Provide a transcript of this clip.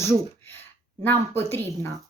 Нам потрібна.